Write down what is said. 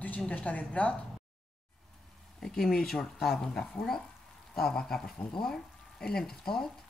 270 gradë. E kemi hequr tavën nga furra, tava ka përfunduar, e lëmë të ftohet.